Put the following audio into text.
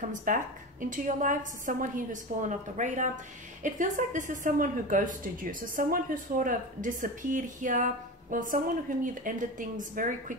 Comes back into your life. So someone here who's fallen off the radar. It feels like this is someone who ghosted you. So someone who sort of disappeared here, or someone whom you've ended things very quickly.